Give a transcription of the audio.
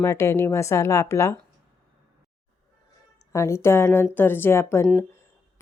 टमाट्यानी मसाला आपला. आणि त्यानंतर जे आपण.